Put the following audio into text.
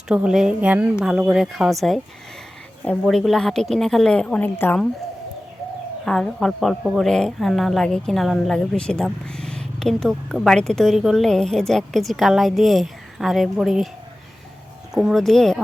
হলে জ্ঞান ভালো করে খাওয়া যায়। বড়িগুলো হাটে কিনে খেলে অনেক দাম, আর অল্প অল্প করে আনা লাগে, কিনা আনা লাগে, বেশি দাম। কিন্তু বাড়িতে তৈরি করলে এই যে 1 কেজি কালাই দিয়ে আর এই বড়ি কুমড়ো দিয়ে।